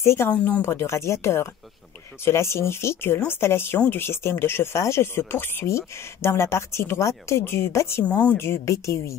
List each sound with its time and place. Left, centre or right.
0.0 s a woman's voice: left
8.0 s speech: left
8.4 s a woman's voice: left